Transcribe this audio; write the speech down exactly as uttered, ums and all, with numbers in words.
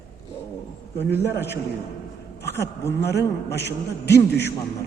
Gönüller açılıyor. Fakat bunların başında din düşmanları.